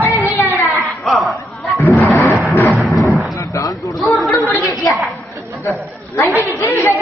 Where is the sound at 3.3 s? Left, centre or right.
Left.